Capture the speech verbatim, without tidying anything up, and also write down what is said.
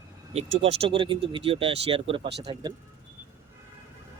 একটু কষ্ট করে কিন্তু ভিডিওটা শেয়ার করে পাশে থাকবেন।